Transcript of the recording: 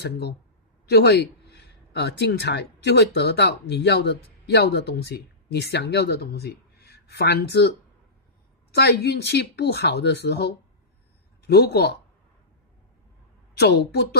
成功，就会进财，就会得到你要的东西，你想要的东西。反之，在运气不好的时候，如果走不对。